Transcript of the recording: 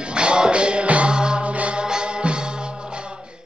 Hare Rama.